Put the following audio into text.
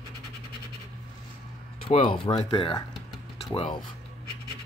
12 right there. 12.